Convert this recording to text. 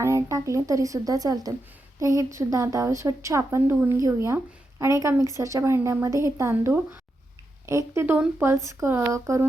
पाण्यात टाकले तरीसुद्धा चालतं. तर हे सुद्धा आता स्वच्छ आपण धुवून घेऊया आणि एका मिक्सरच्या भांड्यामध्ये हे तांदूळ 1 ते 2 पल्स करून.